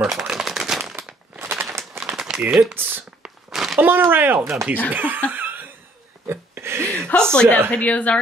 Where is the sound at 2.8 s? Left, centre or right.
Right.